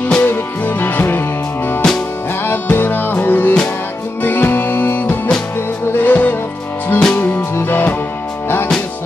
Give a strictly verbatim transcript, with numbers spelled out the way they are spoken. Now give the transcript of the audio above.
American dream. I've been all that I can be with nothing left to lose at all. I guess.